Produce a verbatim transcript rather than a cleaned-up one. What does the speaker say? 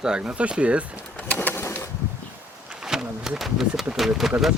Tak, no coś tu jest. Wysypę to, żeby pokazać.